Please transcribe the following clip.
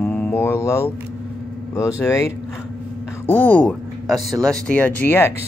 Morlo, Roserade. Ooh, a Celestia GX.